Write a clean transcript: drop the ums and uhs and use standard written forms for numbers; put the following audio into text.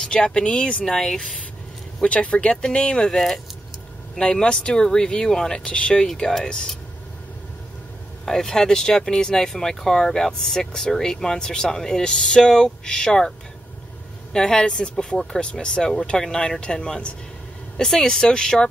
Japanese knife, which I forget the name of it, and I must do a review on it to show you guys. I've had this Japanese knife in my car about 6 or 8 months or something. It is so sharp. Now, I had it since before Christmas, so we're talking 9 or 10 months. This thing is so sharp.